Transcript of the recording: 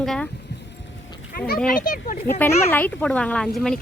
இப்போ என்னமோ லைட் போடுவாங்களா 5 மணிக்கு.